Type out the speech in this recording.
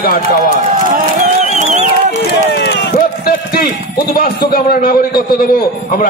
Card পাওয়ার। প্রত্যেকটি উদ্বাস্তুকে আমরা নাগরিকত্ব দেবো। আমরা।